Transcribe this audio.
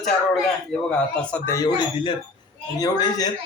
चार रोडगा हे बघा, आता सध्या एवढे दिलेत आणि एवढेच आहेत.